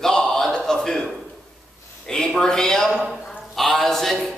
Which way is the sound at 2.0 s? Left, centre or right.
Centre.